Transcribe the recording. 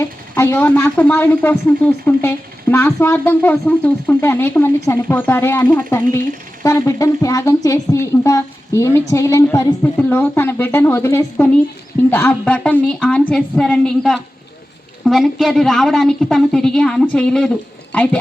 అయ్యో నా కుమారుని కోసం చూసుకుంటే, నా స్వార్థం కోసం చూసుకుంటే అనేక మంది చనిపోతారే అని ఆ తండ్రి తన బిడ్డను త్యాగం చేసి ఇంకా ఏమి చేయలేని పరిస్థితుల్లో తన బిడ్డను వదిలేసుకొని ఇంకా ఆ బటన్ని ఆన్ చేస్తారండి. ఇంకా వెనక్కి అది రావడానికి తను తిరిగి ఆన్ చేయలేదు. అయితే.